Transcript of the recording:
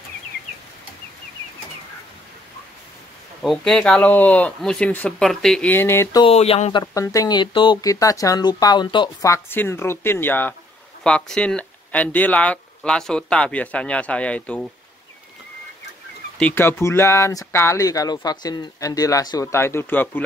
Oke, kalau musim seperti ini itu yang terpenting itu kita jangan lupa untuk vaksin rutin ya. Vaksin ND Lasota biasanya saya itu 3 bulan sekali. Kalau vaksin ND Lasota itu 2 bulan.